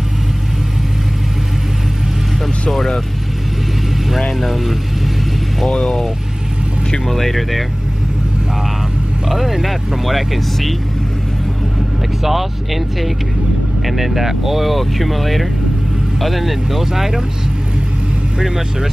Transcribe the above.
Some sort of random oil accumulator there. But other than that, from what I can see, exhaust, intake, and then that oil accumulator. Other than those items, pretty much the rest